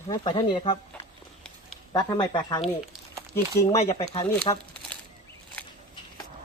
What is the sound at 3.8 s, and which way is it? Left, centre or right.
Speech, left.